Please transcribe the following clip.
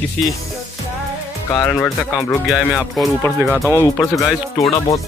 किसी कारणवश का काम रुक गया है। मैं आपको और ऊपर से दिखाता हूँ। ऊपर से गाइस टोडा बहुत।